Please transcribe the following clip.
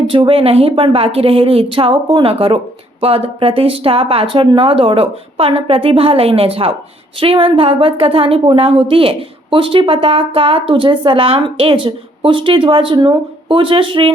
જુએ નહીં, પણ બાકી રહેલી ઈચ્છાઓ પૂર્ણ કરો. પદ પ્રતિષ્ઠા પાછળ ન દોડો, પણ પ્રતિભા લઈને જાઓ. શ્રીમદ ભાગવત કથાની પૂર્ણાહુતિએ પુષ્ટિ પતાકા તુજે સલામ એ જ પુષ્ટિધ્વજનું પૂજ્ય શ્રી.